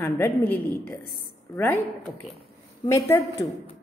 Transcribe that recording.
100 milliliters, right? Okay. Method 2.